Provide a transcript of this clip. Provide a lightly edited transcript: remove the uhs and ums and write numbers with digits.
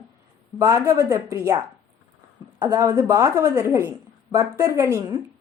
பாகவத பிரியா, அதாவது பாகவதர்களின் பக்தர்களின்.